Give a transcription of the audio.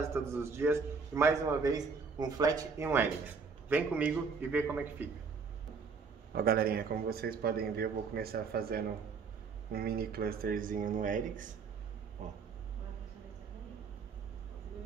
Todos os dias e mais uma vez um flat e um helix. Vem comigo e vê como é que fica. Ó galerinha, como vocês podem ver, eu vou começar fazendo um mini clusterzinho no helix. Ó.